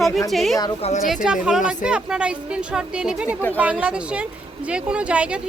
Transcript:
সবই চেরি। যেটা ভালো লাগবে আপনারা স্ক্রিনশট দিয়ে নেবেন এবং বাংলাদেশের যে কোনো জায়গা থেকে।